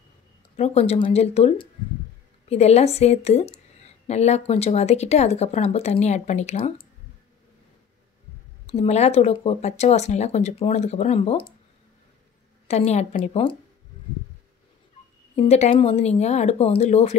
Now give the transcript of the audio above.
அப்புறம் கொஞ்சம் மஞ்சள் தூள், இதெல்லாம் சேர்த்து நல்லா கொஞ்சம் வதக்கிட்டு அதுக்கப்புறம் நம்ம தண்ணி ஆட் பண்ணிக்கலாம். இந்த மிளகாத்தூளோட பச்சை வாசனைலாம் கொஞ்சம் போனதுக்கப்புறம் நம்ம தண்ணி ஆட் பண்ணிப்போம். இந்த டைம் வந்து நீங்கள் அடுப்பை வந்து லோ